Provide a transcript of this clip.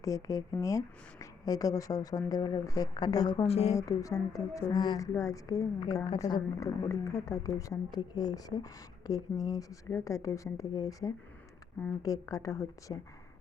দিয়ে কেক নিয়ে এই দেখো সব সন্ধ্যেবেলা কেক কাটা হচ্ছে। মেয়ে টিউশন থেকে চলে গিয়েছিলো আজকে, কারণ সামনে তো পরীক্ষা, তাই টিউশন থেকে এসে কেক নিয়ে এসেছিলো, তাই টিউশন থেকে এসে কেক কাটা হচ্ছে।